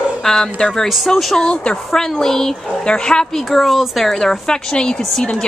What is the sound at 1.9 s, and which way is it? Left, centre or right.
Speech, centre.